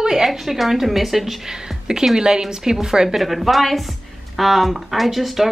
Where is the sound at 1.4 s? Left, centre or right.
Centre.